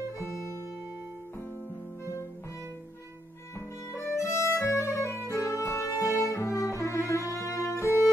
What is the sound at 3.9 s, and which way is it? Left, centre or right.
Music, left.